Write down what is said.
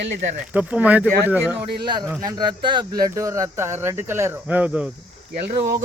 ಎಲ್ಲಿದ್ದಾರೆ? ತಪ್ಪು ಮಾಹಿತಿ ಕೊಟ್ಟಿದ್ದಾರೆ. ನೋಡಿಲ್ಲ. ನನ್ನ ರಕ್ತ ಬ್ಲಡ್ ರಕ್ತ ರೆಡ್ ಕಲರ್. ಹೌದೌದು. ಎಲ್ಲರೂ ಹೋಗೋ.